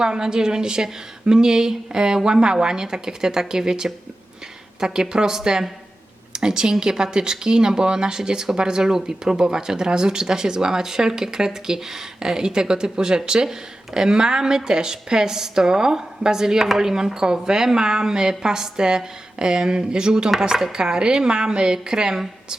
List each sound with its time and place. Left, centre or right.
0.0 s speech: right